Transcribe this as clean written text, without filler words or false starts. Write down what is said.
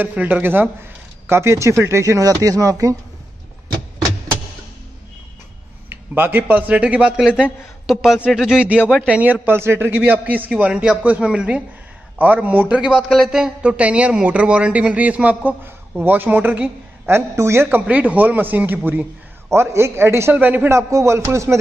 Filter के साथ काफ़ी अच्छी फिल्ट्रेशन हो जाती है इसमें आपकी। बाकी पल्सरेटर की बात कर लेते हैं तो पल्सरेटर जो ये दिया हुआ है 10 ईयर पल्सरेटर की भी आपकी इसकी वारंटी आपको इसमें मिल रही है। और मोटर की बात कर लेते हैं तो 10 year motor warranty मिल रही है इसमें आपको वॉश मोटर की, and 2 year complete whole machine की पूरी। और एक एडिशनल बेनिफिट आपको वर्लपूल इसमें।